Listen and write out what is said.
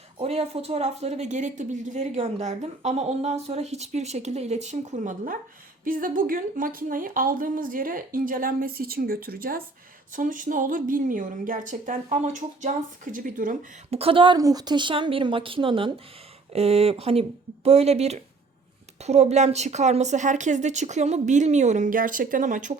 Oraya fotoğrafları ve gerekli bilgileri gönderdim ama ondan sonra hiçbir şekilde iletişim kurmadılar. Biz de bugün makinayı aldığımız yere incelenmesi için götüreceğiz. Sonuç ne olur bilmiyorum gerçekten ama çok can sıkıcı bir durum. Bu kadar muhteşem bir makinanın hani böyle bir problem çıkarması herkeste çıkıyor mu bilmiyorum gerçekten ama çok